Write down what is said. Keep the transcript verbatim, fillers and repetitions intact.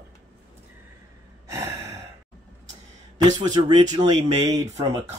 This was originally made from a